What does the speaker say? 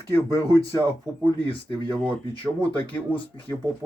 Беруться популісти в Європі? Чому такі успіхи популістів?